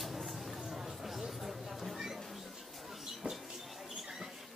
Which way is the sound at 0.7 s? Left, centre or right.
Centre.